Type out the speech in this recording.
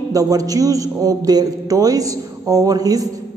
The virtues of their toys over his.